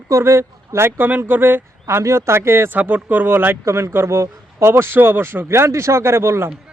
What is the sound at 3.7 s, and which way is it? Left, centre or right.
Speech, right.